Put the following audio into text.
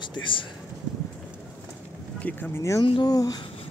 Aquí caminando.